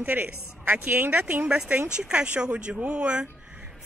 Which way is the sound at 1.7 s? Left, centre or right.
Right.